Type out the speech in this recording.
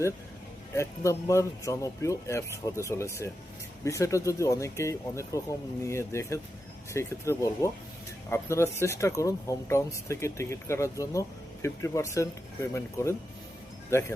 এক নম্বর জনপ্রিয় অ্যাপস হতে চলেছে। বিষয়টা যদি অনেকেই অনেক রকম নিয়ে দেখে, সেই ক্ষেত্রে বলবো আপনারা চেষ্টা করুন হোম টাউনস থেকে টিকিট কাটার জন্য 50% পেমেন্ট করেন। দেখেন।